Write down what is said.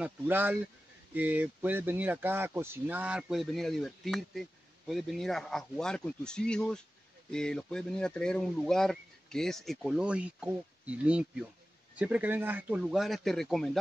Natural, puedes venir acá a cocinar, puedes venir a divertirte, puedes venir a jugar con tus hijos, los puedes venir a traer a un lugar que es ecológico y limpio. Siempre que vengas a estos lugares te recomendamos.